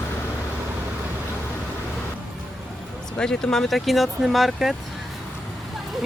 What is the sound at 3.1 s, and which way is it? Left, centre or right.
Speech, centre.